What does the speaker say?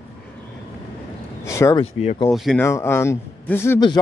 Service vehicles, you know. This is bizarre.